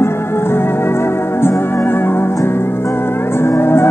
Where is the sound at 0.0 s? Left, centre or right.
Left.